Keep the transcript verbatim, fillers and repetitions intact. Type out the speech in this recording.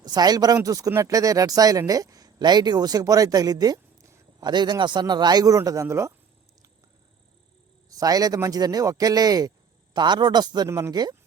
Soil పరంగా చూసుకున్నట్లయితే red soil అండి. లైట్గా ఉసుక పొర అయితే తగిలిద్ది. అదేవిధంగా సన్న రాయి కూడా ఉంటుంది అందులో. సాయిల్ అయితే మంచిదండి. ఒకెళ్ళి తార్ రోడ్డు వస్తుందండి మనకి.